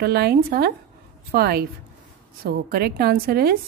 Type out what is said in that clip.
Lines are 5. So correct answer is